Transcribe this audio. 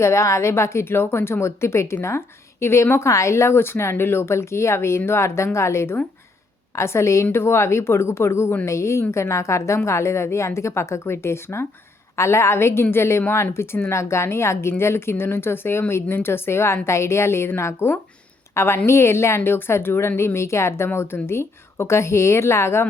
కదా, అదే బకెట్లో కొంచెం ఒత్తి పెట్టిన. ఇవేమో కాయల్లాగా వచ్చినాయండి లోపలికి, అవి ఏందో అర్థం కాలేదు అసలు ఏంటివో. అవి పొడుగు పొడుగుగా ఉన్నాయి, ఇంకా నాకు అర్థం కాలేదు అది, అందుకే పక్కకు పెట్టేసిన. అలా అవే గింజలేమో అనిపించింది నాకు, కానీ ఆ గింజలు కింద నుంచి వస్తాయో మీద నుంచి వస్తాయో అంత ఐడియా లేదు నాకు. అవన్నీ హెయిర్లే అండి, ఒకసారి చూడండి మీకే అర్థమవుతుంది. ఒక హెయిర్ లాగా.